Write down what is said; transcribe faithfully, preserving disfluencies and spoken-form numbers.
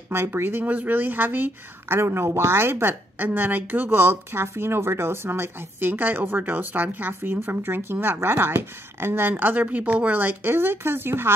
My breathing was really heavy. I don't know why, but, and then I Googled caffeine overdose and I'm like, I think I overdosed on caffeine from drinking that red eye. And then other people were like, is it because you had